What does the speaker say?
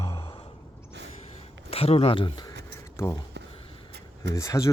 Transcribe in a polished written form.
타로나는 또 사주.